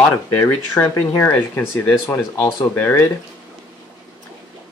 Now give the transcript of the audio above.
Lot of buried shrimp in here. As you can see, this one is also buried.